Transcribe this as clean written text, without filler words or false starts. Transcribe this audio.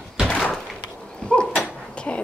Okay,